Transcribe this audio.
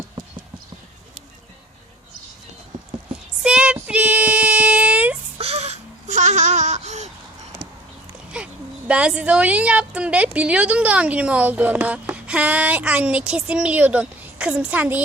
Sürpriz! Ben size oyun yaptım be. Biliyordum doğum günüm olduğunu. He anne, kesin biliyordun. Kızım sen de.